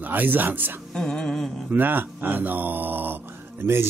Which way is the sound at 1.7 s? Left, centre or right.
Right.